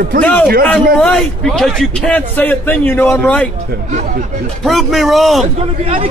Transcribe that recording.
No, I'm right, because you can't say a thing. You know I'm right. Prove me wrong.